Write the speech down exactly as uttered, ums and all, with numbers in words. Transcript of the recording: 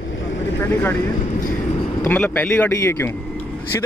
मेरी पहली गाड़ी है। तो मतलब पहली गाड़ी ये क्यों? सीधे।